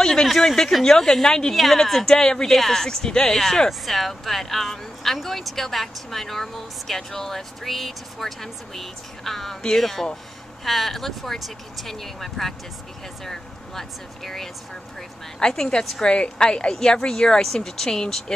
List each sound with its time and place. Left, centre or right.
0.0 s a sound: centre
0.3 s speech: centre
1.5 s a woman's voice: centre